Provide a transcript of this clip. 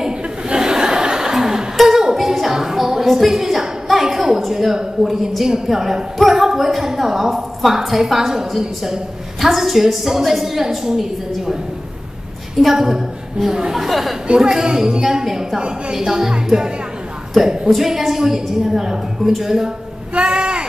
但是我必须讲，那一刻我觉得我的眼睛很漂亮，不然他不会看到，然后才发现我是女生。他是觉得会不会是认出你是曾静文？应该不可能。我的歌迷应该没有到，没到那。对，对，我觉得应该是因为眼睛太漂亮，你们觉得呢？对。